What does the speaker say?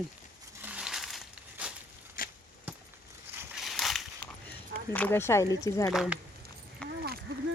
ही बघा शायलीची झाडं.